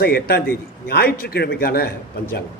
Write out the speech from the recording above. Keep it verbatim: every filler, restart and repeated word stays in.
எட்டாம் தேதி ஞாயிற்றுக்கிழமைக்கான பஞ்சாங்கம்.